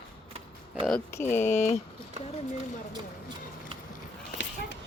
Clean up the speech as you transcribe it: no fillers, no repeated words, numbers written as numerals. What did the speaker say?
Okay.